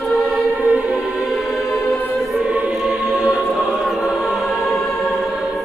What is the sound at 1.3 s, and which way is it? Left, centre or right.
Choir, centre.